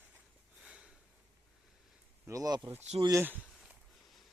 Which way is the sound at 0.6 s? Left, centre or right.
Centre.